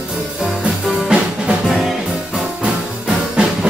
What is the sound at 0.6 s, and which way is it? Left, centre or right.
Music, centre.